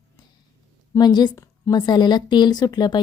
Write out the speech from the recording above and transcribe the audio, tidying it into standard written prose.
म्हणजेच मसाल्याला तेल सुटलं पाहिजे.